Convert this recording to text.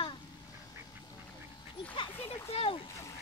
You captured a boat.